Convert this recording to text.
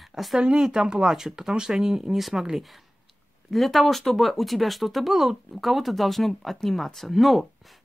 Остальные там плачут, потому что они не смогли. Для того, чтобы у тебя что-то было, у кого-то должно отниматься. Но